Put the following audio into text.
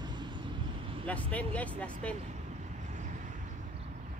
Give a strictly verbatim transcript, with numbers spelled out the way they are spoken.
Last ten guys, last ten.